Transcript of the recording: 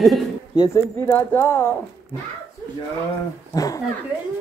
Wir sind wieder da. Ja. Natürlich.